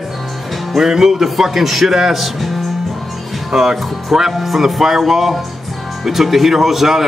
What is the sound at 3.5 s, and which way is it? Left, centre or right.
A man's voice, centre.